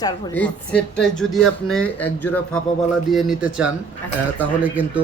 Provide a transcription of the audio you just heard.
এই সেটটাই যদি আপনি একজোড়া ফাঁপাবালা দিয়ে নিতে চান তাহলে কিন্তু।